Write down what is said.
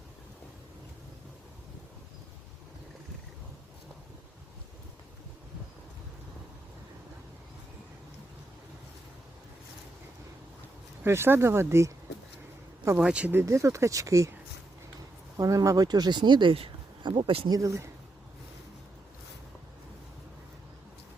Прийшла до води. Побачити, де тут качки. Вони, мабуть, уже снідають або поснідали.